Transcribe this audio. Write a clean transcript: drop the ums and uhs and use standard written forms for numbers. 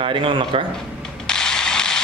കാര്യങ്ങളെന്നൊക്കെ.